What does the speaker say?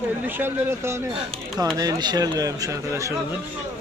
50'şer lira tane. Tane 50'şer liraymış arkadaşlar bunlar.